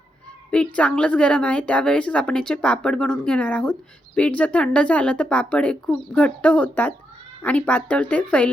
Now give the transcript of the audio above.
पीठ चांगलंच गरम आहे त्यावेळेसच आपण याचे पापड बनवून घेणार आहोत. पीठ जर थंड झालं तर पापड हे खूप घट्ट होतात आणि पातळ ते फैल.